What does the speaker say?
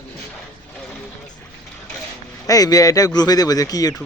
এই এটা গ্রুপে দেবো যে কি ইউটিউব।